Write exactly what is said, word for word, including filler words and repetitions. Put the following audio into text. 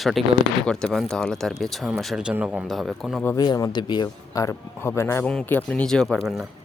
সঠিকভাবে যদি করতে পারেন তাহলে তার বিয়ে ছয় মাসের জন্য বন্ধ হবে, কোনোভাবেই এর মধ্যে বিয়ে আর হবে না এবং কি আপনি নিজেও পারবেন না।